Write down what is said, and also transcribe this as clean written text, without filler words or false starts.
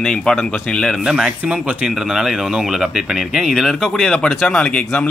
இந்த இம்பார்ட்டன்ட் கொஸ்டின்ல இருந்த மேக்ஸிமம் கொஸ்டின் இருந்தனால இதை வந்து உங்களுக்கு அப்டேட் பண்ணியிருக்கேன். இதில் இருக்கக்கூடிய இதை படிச்சா நாளைக்கு எக்ஸாமில்.